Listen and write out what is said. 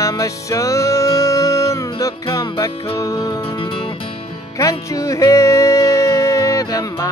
My son to come back home. Can't you hear the